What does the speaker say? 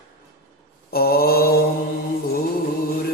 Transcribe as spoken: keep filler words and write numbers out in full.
ॐ।